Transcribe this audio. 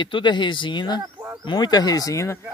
E tudo é resina, muita resina.